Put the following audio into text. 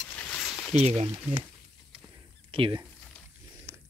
Aquí llegamos, miren. Aquí ve.